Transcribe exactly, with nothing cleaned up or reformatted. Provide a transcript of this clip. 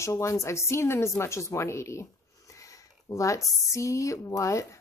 Ones. I've seen them as much as one eighty. Let's see what